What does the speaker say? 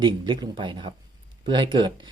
ดิ่งลึกลงไปนะครับ เพื่อให้เกิด